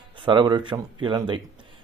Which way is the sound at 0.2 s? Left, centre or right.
Centre.